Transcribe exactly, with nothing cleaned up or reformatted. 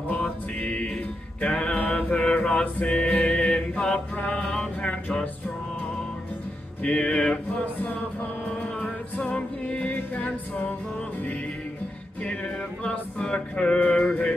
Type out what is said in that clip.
Haughty, gather us in the proud and the strong. Give us a heart so meek and so lowly. Give us the courage.